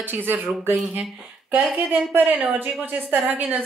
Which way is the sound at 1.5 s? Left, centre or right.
Right.